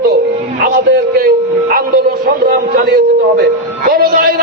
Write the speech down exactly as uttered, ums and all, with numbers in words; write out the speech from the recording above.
আমাদেরকে আন্দোলন সংগ্রাম চালিয়ে যেতে হবে। কোন।